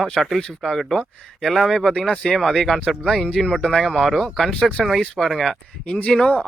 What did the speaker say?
Shuttle shift ஆகட்டும், எல்லாமே பார்த்தீங்கன்னா சேம் அதே கான்செப்ட் தான். இன்ஜின் மட்டும் தாங்க மாறும். கன்ஸ்ட்ரக்ஷன் வைஸ் பாருங்கள், இன்ஜினும்.